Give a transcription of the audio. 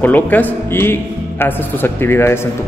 Colocas y haces tus actividades en tu